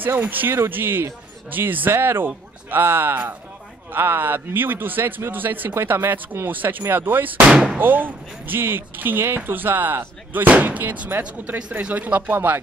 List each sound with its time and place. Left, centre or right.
0.0 s a man's voice: right
7.4 s speech: centre
7.8 s a man's voice: right